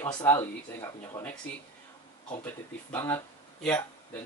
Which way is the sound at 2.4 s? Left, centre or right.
Centre.